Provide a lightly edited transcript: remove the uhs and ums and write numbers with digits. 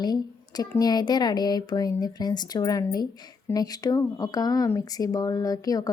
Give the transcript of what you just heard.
చట్నీ అయితే రెడీ అయిపోయింది ఫ్రెండ్స్, చూడండి. నెక్స్ట్ ఒక మిక్సీ బౌల్లోకి ఒక